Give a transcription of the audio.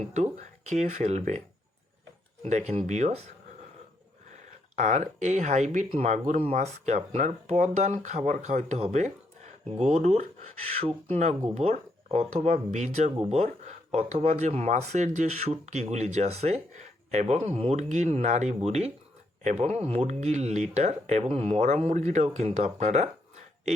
কিন্তু খেয়ে ফেলবে। দেখেন বিয়স, আর এই হাইব্রিড মাগুর মাছকে আপনার প্রধান খাবার খাওয়াইতে হবে গরুর শুকনা গোবর অথবা ভিজা গোবর অথবা যে মাছের যে শুটকিগুলি যে আছে এবং মুরগির নাড়ি বুড়ি এবং মুরগির লিটার এবং মরা মুরগিটাও কিন্তু আপনারা।